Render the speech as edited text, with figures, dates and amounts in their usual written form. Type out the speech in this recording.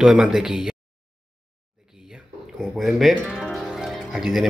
De mantequilla. Como pueden ver, aquí tenemos.